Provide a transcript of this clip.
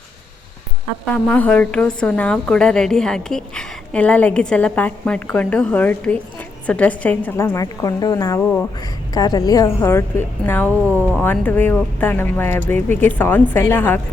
ಅಪ್ಪ ಅಮ್ಮ ಹೊರಟರು. ಸೊ ನಾವು ಕೂಡ ರೆಡಿ ಆಗಿ ಎಲ್ಲ ಲಗೇಜ್ ಎಲ್ಲ ಪ್ಯಾಕ್ ಮಾಡಿಕೊಂಡು ಹೊರಟ್ವಿ. So dress change ಎಲ್ಲ ಮಾಡಿಕೊಂಡು ನಾವು ಕಾರಲ್ಲಿ ಹೊರಟ್ವಿ. ನಾವು on the way ಹೋಗ್ತಾ ನಮ್ಮ ಬೇಬಿಗೆ ಸಾಂಗ್ಸ್ ಎಲ್ಲ.